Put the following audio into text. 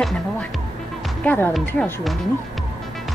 Step number 1, gather all the materials you're going to need.